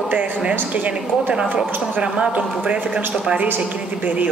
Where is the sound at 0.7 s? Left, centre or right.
Right.